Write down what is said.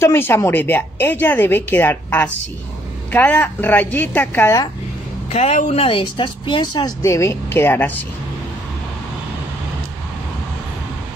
Mis amores, vea, ella debe quedar así. Cada rayita, cada una de estas piezas debe quedar así.